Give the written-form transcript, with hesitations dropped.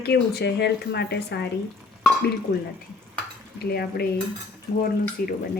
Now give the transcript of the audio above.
કેવું છે, હેલ્થ માટે સારી બિલકુલ નથી, એટલે આપણે ગોળનો શીરો બનાવીએ.